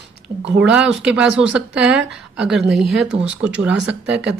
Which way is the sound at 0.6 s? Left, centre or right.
Centre.